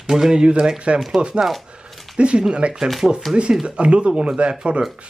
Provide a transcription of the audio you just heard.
We're going to use an XMPlus. Now, this isn't an XMPlus, so this is another one of their products.